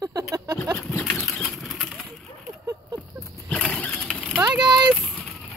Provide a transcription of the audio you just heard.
Bye, guys.